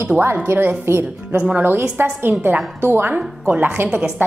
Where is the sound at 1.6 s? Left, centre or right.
Right.